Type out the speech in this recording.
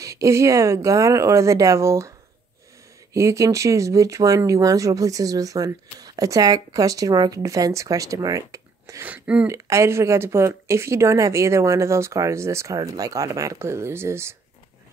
If you have God or the Devil, you can choose which one you want to replace this with one. Attack, question mark, defense, question mark. And I forgot to put, if you don't have either one of those cards, this card like automatically loses.